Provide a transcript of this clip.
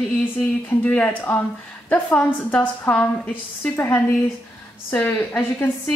Easy, you can do that on dafont.com. It's super handy. So as you can see,